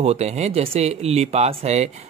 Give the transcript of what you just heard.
होते हैं, जैसे लिपास है,